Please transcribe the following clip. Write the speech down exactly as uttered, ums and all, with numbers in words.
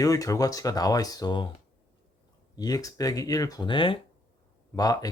얘의 결과치가 나와 있어. 이엑스 빼기 일분의 마.